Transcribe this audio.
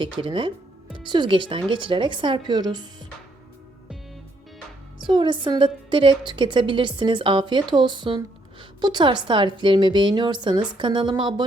Şekerini süzgeçten geçirerek serpiyoruz. Sonrasında direkt tüketebilirsiniz. Afiyet olsun. Bu tarz tariflerimi beğeniyorsanız kanalıma abone